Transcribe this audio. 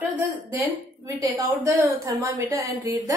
Then we take out the thermometer and read the